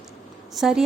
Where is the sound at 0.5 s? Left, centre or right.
Centre.